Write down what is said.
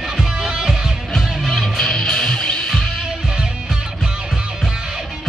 (no speech)